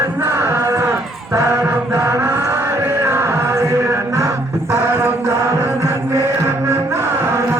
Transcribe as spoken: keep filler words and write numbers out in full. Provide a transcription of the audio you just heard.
தரம் தானே நானே நன்னா தரம் தான நன்னே நன்னா.